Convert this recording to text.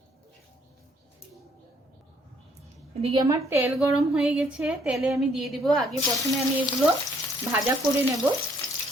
এদিকে আমার তেল গরম হয়ে গেছে, তেলে আমি দিয়ে দিব। আগে প্রথমে আমি এগুলো ভাজা করে নেব।